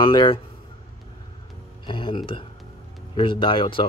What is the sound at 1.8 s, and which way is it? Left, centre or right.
Speech, centre.